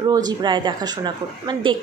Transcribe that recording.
রোজই প্রায় দেখাশোনা মানে।